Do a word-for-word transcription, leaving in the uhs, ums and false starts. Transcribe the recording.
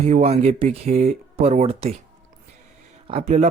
ही वांगे पीक हे परवडते आपल्याला.